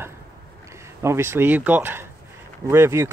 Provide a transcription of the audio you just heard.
Obviously you've got rear view.